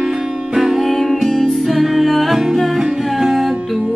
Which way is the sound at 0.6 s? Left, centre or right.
Centre.